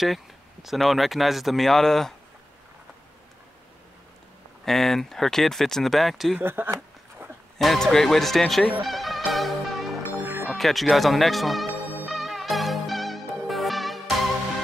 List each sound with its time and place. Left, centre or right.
0.0 s speech: centre
4.6 s speech: centre
6.4 s speech: right
7.5 s speech: centre
8.8 s music: centre
10.4 s speech: centre
12.1 s music: centre